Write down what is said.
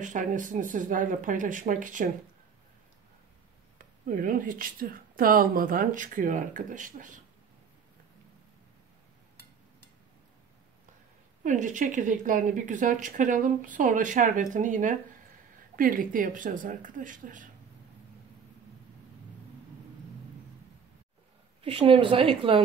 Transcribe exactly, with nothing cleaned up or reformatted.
Tanesini sizlerle paylaşmak için. Buyurun, hiç dağılmadan çıkıyor arkadaşlar. Önce çekirdeklerini bir güzel çıkaralım. Sonra şerbetini yine birlikte yapacağız arkadaşlar. Vişnemiz ayıklandı.